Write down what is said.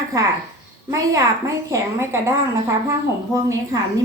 ค่ะ ไม่หยาบไม่แข็งไม่กระด้างนะคะ ผ้าห่มพวกนี้ค่ะ